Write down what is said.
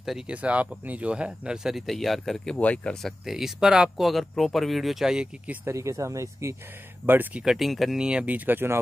तरीके से आप अपनी जो है नर्सरी तैयार करके बुआई कर सकते हैं। इस पर आपको अगर प्रॉपर वीडियो चाहिए कि किस तरीके से हमें इसकी बड्स की कटिंग करनी है, बीज का चुनाव।